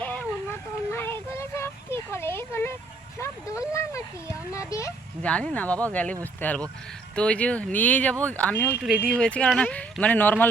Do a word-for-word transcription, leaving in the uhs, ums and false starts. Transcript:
ওনা টোনা এগুলো সব কি করে? এগুলো সব দোলনা নাকি ওনা দিয়ে? জানি না বাবা, গেলে বুঝতে পারবো। তো ওই যে নিয়ে যাবো, আমিও একটু রেডি হয়েছি, কারণ মানে নর্মাল।